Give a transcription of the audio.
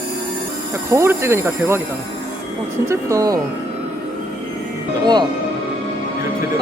야, 거울을 찍으니까 대박이다. 와, 진짜 예쁘다. 와. 이거 제대로.